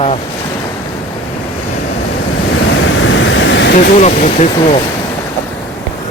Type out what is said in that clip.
대수호 나쁘고 대수호.